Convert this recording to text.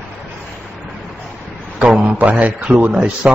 កុំប្រហែសខ្លួនឲ្យសោះ។